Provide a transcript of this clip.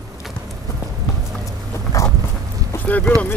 Što je bilo?